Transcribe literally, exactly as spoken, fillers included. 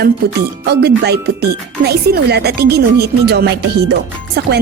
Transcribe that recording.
Puti o Goodbye Puti na isinulat at iginuhit ni Jomike Tejido. Sa kwento